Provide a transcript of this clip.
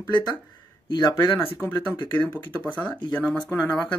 Completa y la pegan así completa aunque quede un poquito pasada, y ya nada más con la navaja.